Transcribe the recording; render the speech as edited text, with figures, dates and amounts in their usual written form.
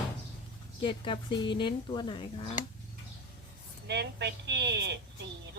7กับ4เน้นตัวไหนคะ เน้นไปที่4